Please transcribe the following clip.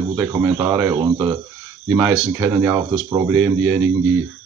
Gute Kommentare und die meisten kennen ja auch das Problem, diejenigen, die